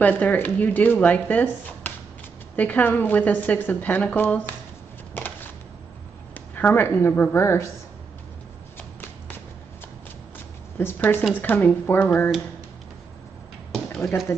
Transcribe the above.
But you do like this. They come with a Six of Pentacles. Hermit in the reverse. This person's coming forward. We got the